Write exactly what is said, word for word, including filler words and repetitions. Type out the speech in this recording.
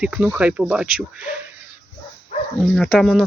Тикну, хай побачу. А там воно.